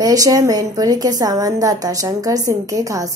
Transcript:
पेश है मैनपुरी के संवाददाता शंकर सिंह के खास।